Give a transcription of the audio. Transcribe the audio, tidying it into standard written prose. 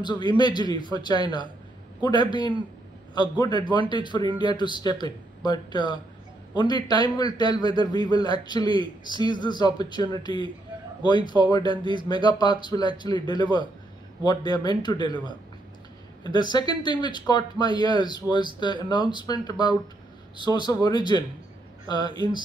Of imagery for China could have been a good advantage for India to step in. But only time will tell whether we will actually seize this opportunity going forward and these megaparks will actually deliver what they are meant to deliver. And the second thing which caught my ears was the announcement about source of origin in